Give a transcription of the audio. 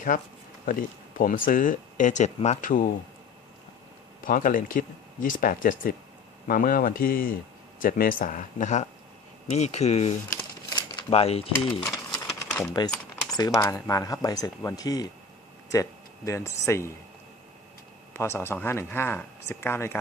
ครับพอดีผมซื้อ A7 Mark II พร้อมกับเลนส์ kit 28-70 มาเมื่อวันที่ 7 เมษายนนะครับ นี่คือใบที่ผมไปซื้อบามานะครับ ใบเสร็จวันที่ 7 เดือน 4 พศ 2515 19นาฬิกา